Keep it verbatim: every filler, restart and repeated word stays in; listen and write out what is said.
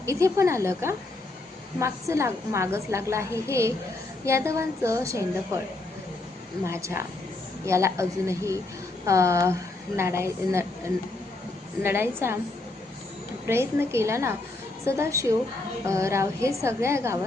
इथे पण आलं का? मागचं लाग मागच लागलं आहे हे यादवांचं शेंडफळ. माझ्या याला अजूनही नाडाय न नडायचा प्रयत्न केला ना सदाशिवराव, हे सगळ्या गावात.